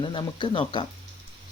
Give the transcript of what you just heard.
നമുക്ക് നോക്കാം.